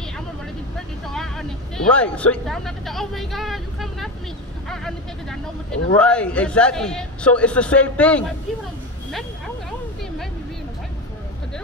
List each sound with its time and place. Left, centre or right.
1.0 s speech: centre